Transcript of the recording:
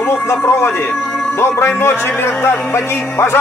Клуб на проводе. Доброй ночи, Мирдат Бади, пожалуйста.